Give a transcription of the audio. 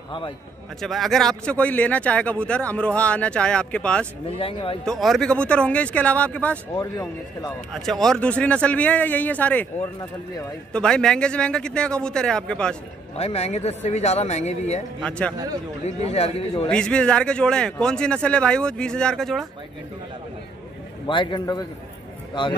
हाँ भाई। अच्छा भाई, अगर आपसे कोई लेना चाहे कबूतर, अमरोहा आना चाहे आपके पास, मिल जाएंगे भाई। तो और भी कबूतर होंगे इसके अलावा आपके पास? और भी होंगे इसके अलावा। अच्छा, और दूसरी नस्ल भी है या यही है सारे? और नस्ल भी है भाई। तो भाई महंगे से महंगा कितने का कबूतर है आपके पास? भाई महंगे तो इससे भी ज़्यादा महंगे भी है। अच्छा। 20-20 हज़ार के भी जोड़े। 20-20 हज़ार के जोड़े हैं। कौन सी नस्ल है भाई वो 20,000 का जोड़ा? वाइट घंटों के।